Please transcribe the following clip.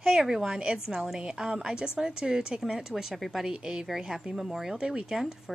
Hey everyone, it's Melanie. I just wanted to take a minute to wish everybody a very happy Memorial Day weekend. For